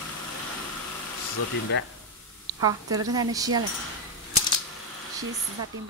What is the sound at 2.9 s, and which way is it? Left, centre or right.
Speech, centre.